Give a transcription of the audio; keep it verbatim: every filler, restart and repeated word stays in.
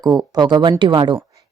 పొగవంటివాడు.